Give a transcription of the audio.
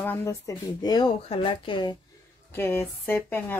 Grabando este video, ojalá que sepan.